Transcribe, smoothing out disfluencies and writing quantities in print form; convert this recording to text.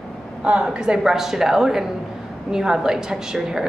Because I brushed it out, and when you have like textured hair,